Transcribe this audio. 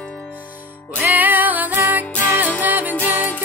Well, I like my loving done.